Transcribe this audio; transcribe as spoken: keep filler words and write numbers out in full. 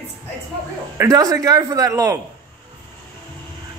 It's, it's not real. It doesn't go for that long.